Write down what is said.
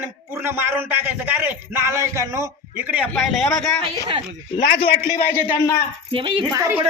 पूर्ण मारून टाकायचं का रे नालायकांनो? इकडे या, पाहिलं या बघा, लाज वाटली पाहिजे त्यांना. इतकं.